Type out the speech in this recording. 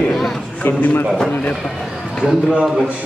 ಜನರ ರಕ್ಷಣೆ.